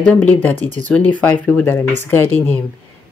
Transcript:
I don't believe that it is only five people that are misguiding him.